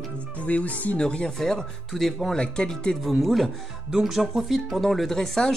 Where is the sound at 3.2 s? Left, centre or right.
Centre.